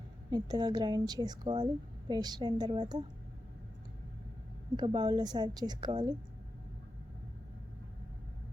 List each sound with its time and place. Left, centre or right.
0.3 s a woman's voice: centre
4.8 s a woman's voice: centre